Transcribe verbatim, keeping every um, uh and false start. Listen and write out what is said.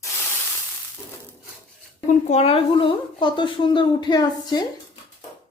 দেখুন কড়াগুলো কত সুন্দর উঠে আসছে।